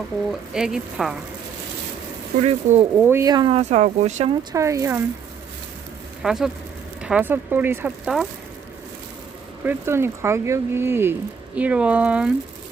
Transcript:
하고 애기파, 그리고 오이 하나 사고 샹차이 한 다섯 뿌리 샀다? 그랬더니 가격이 1원.